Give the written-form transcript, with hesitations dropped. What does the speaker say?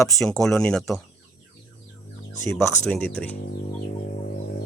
Yung colony na to. Si Box 23.